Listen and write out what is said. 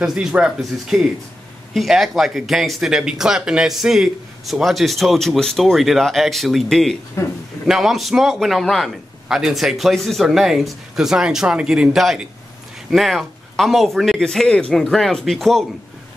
Cause these rappers is kids. He act like a gangster that be clapping that cig, so I just told you a story that I actually did. Now I'm smart when I'm rhyming. I didn't say places or names, cause I ain't trying to get indicted. Now, I'm over niggas' heads when Gramz be quoting.